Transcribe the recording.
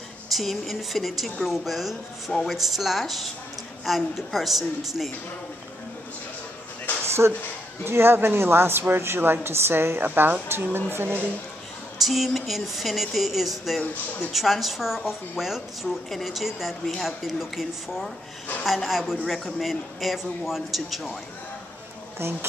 Team Infinity Global / and the person's name. So do you have any last words you'd like to say about Team Infinity? Team Infinity is the transfer of wealth through energy that we have been looking for, and I would recommend everyone to join. Thank